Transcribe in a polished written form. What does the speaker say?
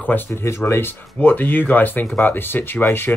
Requested his release. What do you guys think about this situation?